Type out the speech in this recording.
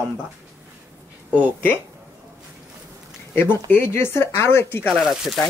লম্বা। ওকে, এবং এই ড্রেসের আরো একটি কালার আছে, তাই?